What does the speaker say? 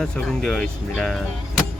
적용되어 있습니다.